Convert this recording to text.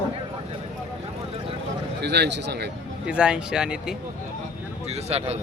तिचं 80 सांगायचं. तिचं 80 आणि ती? तिचं 60,000.